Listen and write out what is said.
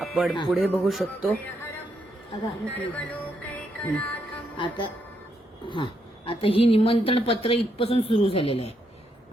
आपण पुढे बघू शकतो. अगं, आता ही निमंत्रण पत्र इथपासून सुरू झालेलं आहे.